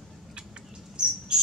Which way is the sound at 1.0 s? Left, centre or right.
Right.